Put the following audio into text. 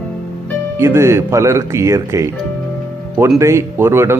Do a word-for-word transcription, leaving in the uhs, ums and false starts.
இது பலருக்கு இயற்கை. ஒன்றை ஒருவரிடம்.